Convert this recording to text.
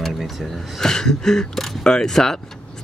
Let me do this. All right, stop.